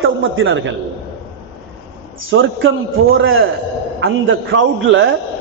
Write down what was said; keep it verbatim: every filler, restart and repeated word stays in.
உம்மத்தினர்கள். சொர்க்கம் போற அந்த கிரவுட்ல.